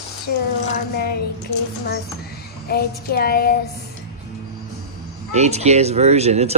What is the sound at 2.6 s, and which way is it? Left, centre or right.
Speech, left.